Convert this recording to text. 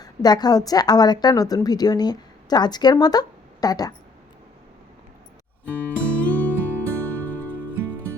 দেখা হচ্ছে আবার একটা নতুন ভিডিও নিয়ে। তো আজকের মতো টাটা।